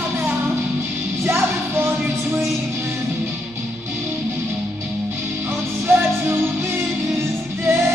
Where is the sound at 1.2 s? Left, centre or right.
Right.